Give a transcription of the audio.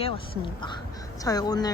왔습니다. 저희 오늘.